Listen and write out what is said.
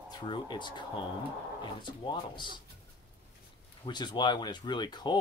through its comb and its wattles. Which is why when it's really cold,